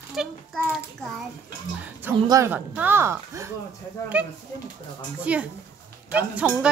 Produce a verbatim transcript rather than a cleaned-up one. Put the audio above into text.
정갈 같아. 이거 잘 자란 거는 튀겨 먹더라고. 안 지혜. 버리고. 정갈.